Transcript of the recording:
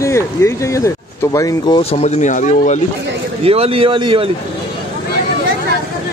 यही चाहिए थे। तो भाई इनको समझ नहीं आ रही वो वाली, ये वाली, ये वाली, ये वाली।